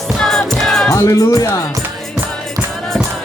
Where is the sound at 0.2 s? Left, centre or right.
Centre.